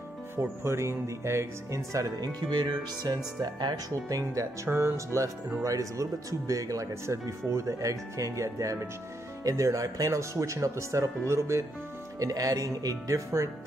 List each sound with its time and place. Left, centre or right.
0.4 s speech: right
4.6 s speech: right